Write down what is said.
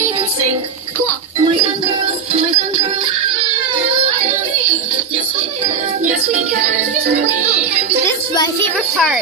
Sing. Cool. Boys and girls, boys and girls. Yes, we can. Yes, we can. This is my favorite part.